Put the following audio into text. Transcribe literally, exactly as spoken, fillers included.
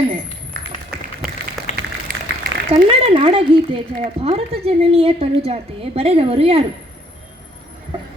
ಕನ್ನಡ ನಾಡಗೀತೆ ಜಯ ಭಾರತ ಜನನಿಯ ತನುಜಾತೆ ಬರೆದವರು ಯಾರು?